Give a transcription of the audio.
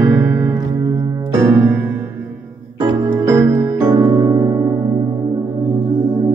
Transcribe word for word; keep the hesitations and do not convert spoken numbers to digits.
(no speech)